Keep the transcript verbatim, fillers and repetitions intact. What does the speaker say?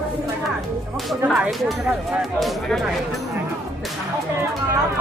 ถ่ายให้กูใช่ป่ะหรือว่า โอเค